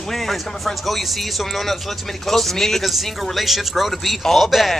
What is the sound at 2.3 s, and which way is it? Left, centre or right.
Speech, centre.